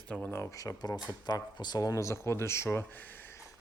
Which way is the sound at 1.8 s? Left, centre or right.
Left.